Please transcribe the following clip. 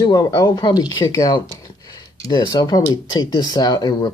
I will probably kick out this. I'll probably take this out and